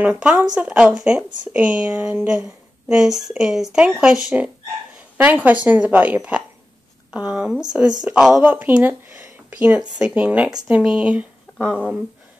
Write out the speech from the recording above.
With Poms with Elephants, and this is 9 questions about your pet. So this is all about Peanut. Peanut's sleeping next to me.